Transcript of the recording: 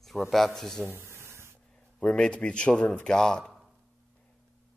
Through our baptism, we are made to be children of God.